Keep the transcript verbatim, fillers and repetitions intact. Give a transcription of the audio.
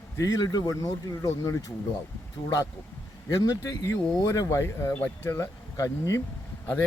തീയിലിട്ട് വെണ്ണൂറ്റിലിട്ട് ഒന്നുകൂടി ചൂടാവും, ചൂടാക്കും. എന്നിട്ട് ഈ ഓരോ വ വറ്റള കഞ്ഞിയും അതേ.